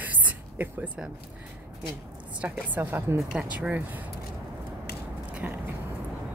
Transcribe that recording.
It was, yeah, stuck itself up in the thatch roof. Okay.